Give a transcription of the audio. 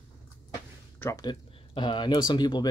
Dropped it. I know some people have been